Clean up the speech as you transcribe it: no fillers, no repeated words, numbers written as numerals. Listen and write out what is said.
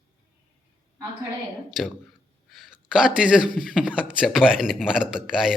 आखाडा आहे का? चौक. का तिच्या मागच्या पायाने मारत काय?